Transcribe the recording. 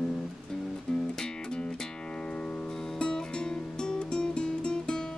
(no speech)